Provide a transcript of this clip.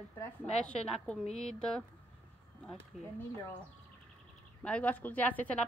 Mexer na comida. Aqui. É melhor. Mas eu gosto de cozinhar assim, será.